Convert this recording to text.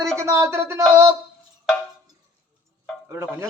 ആൾത്തരത്തിനോ അവരുടെ കുഞ്ഞ.